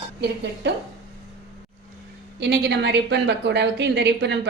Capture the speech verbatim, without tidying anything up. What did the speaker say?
இருக்கட்டும். இன்றைக்கி நம்ம ரிப்பன் பக்கோடாவுக்கு இந்த ரிப்பன்.